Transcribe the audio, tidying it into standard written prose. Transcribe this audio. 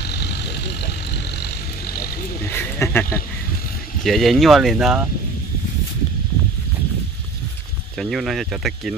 Chỉ vậy nhua liền đó. Cho nhu nó cho ta kín.